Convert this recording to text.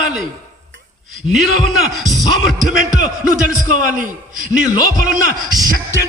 నీలో ఉన్న సామర్థ్యం ఏంటో నువ్వు తెలుసుకోవాలి. నీ లోపలున్న శక్తి.